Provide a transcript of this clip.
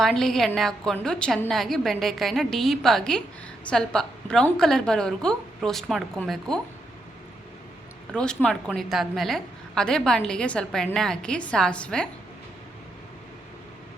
ಬಾಣಲಿಗೆ ಎಣ್ಣೆ ಹಾಕ್ಕೊಂಡು ಚೆನ್ನಾಗಿ ಬೆಂಡೆಕಾಯಿನ ಡೀಪಾಗಿ ಸ್ವಲ್ಪ ಬ್ರೌನ್ ಕಲರ್ ಬರೋವರೆಗೂ ರೋಸ್ಟ್ ಮಾಡ್ಕೊಬೇಕು. ರೋಸ್ಟ್ ಮಾಡ್ಕೊಂಡಿದ್ದಾದಮೇಲೆ ಅದೇ ಬಾಣಲಿಗೆ ಸ್ವಲ್ಪ ಎಣ್ಣೆ ಹಾಕಿ ಸಾಸಿವೆ.